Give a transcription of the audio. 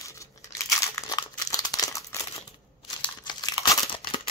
(no speech)